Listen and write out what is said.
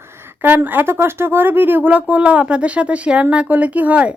কারণ এত কষ্ট করে ভিডিওগুলো করলাম, আপনাদের সাথে শেয়ার না করলে কি হয়?